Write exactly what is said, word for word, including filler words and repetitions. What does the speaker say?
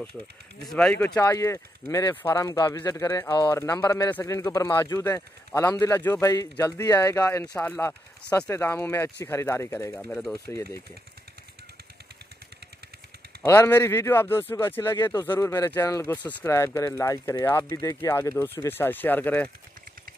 दोस्तों जिस भाई को चाहिए मेरे फार्म का विज़िट करें और नंबर मेरे स्क्रीन के ऊपर मौजूद है। अल्हम्दुलिल्लाह जो भाई जल्दी आएगा इंशाअल्लाह सस्ते दामों में अच्छी ख़रीदारी करेगा। मेरे दोस्तों ये देखिए, अगर मेरी वीडियो आप दोस्तों को अच्छी लगे तो ज़रूर मेरे चैनल को सब्सक्राइब करें, लाइक करें। आप भी देखिए, आगे दोस्तों के साथ शेयर करें।